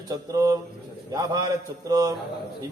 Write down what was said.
சத்ரு வியாபார சத்ரு.